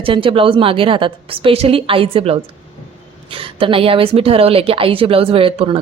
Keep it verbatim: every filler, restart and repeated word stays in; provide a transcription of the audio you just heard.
घरच्यांचे blouse मागे राहतात, specially आईचे ब्लाऊज. तर नाही, यावेळेस मी ठरवलं की आईचे ब्लाऊज वेळेत पूर्ण.